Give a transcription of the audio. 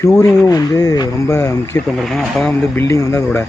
க்யூரிங்கும் வந்து ரொம்ப முக்கியத்துவம் கொடுக்கணும். அப்போ தான் வந்து பில்டிங் வந்து அதோட.